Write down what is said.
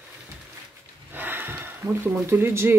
Molto molto leggero.